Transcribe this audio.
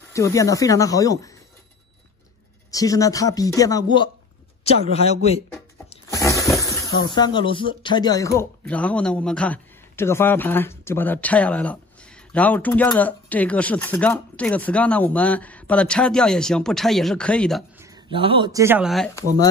就会变得非常的好用。其实呢，它比电饭锅价格还要贵。好，三个螺丝拆掉以后，然后呢，我们看这个发热盘就把它拆下来了。然后中间的这个是磁钢，这个磁钢呢，我们把它拆掉也行，不拆也是可以的。然后接下来我们。